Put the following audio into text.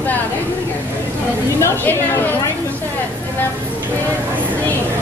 You know she ain't no drinking. And I'm tipsy.